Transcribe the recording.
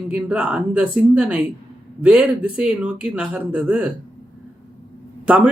என்கின்ற அந்த சிந்தனை வேறு திசையை நோக்கி நகர்ந்தது. தமிழ்.